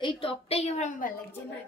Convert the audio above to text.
এই টপটাই আমার ভালো লাগছে না।